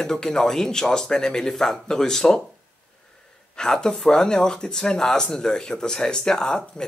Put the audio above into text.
Wenn du genau hinschaust bei einem Elefantenrüssel, hat er vorne auch die zwei Nasenlöcher, das heißt, er atmet.